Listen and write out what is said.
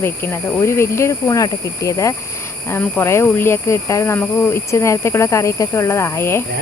വെക്കുന്നത്. ഒരു വലിയൊരു കൂണാട്ടോ കിട്ടിയത്. കുറേ ഉള്ളിയൊക്കെ ഇട്ടാൽ നമുക്ക് ഇച്ചിരി നേരത്തേക്കുള്ള കറിക്കൊക്കെ ഉള്ളതായേ.